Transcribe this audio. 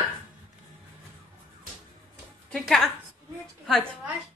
Czyka! Chodź.